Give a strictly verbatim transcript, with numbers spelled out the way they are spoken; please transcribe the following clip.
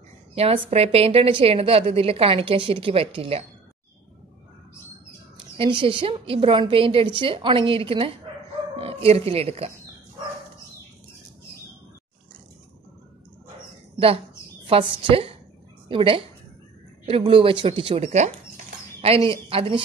ഞാൻ സ്പ്രേ പെയിൻറ്റാണ് ചെയ്യണത്, അത് ഇതിൽ കാണിക്കാൻ ശരിക്കും പറ്റില്ല. അതിനുശേഷം ഈ ബ്രൗൺ പെയിന്റ് അടിച്ച് ഉണങ്ങിയിരിക്കുന്ന ഈർക്കിലെടുക്കുക. ഇതാ ഫസ്റ്റ് ഇവിടെ ഒരു ഗ്ലൂ വെച്ച് ഒട്ടിച്ചു കൊടുക്കുക. അതിന് അതിന്.